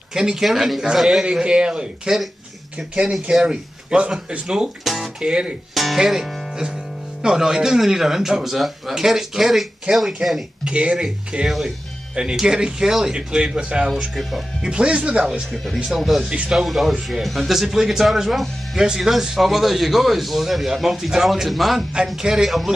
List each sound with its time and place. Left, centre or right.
0.1 s a man's voice: centre
5.8 s a man's voice: centre
10.6 s speech: centre
11.4 s a man's voice: centre
14.7 s speech: centre
15.5 s a man's voice: centre
16.3 s speech: centre
16.6 s a man's voice: centre